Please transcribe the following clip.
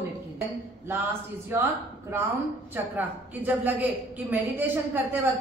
Minute के लिए। Last is your crown chakra, कि जब लगे कि मेडिटेशन करते वक्त।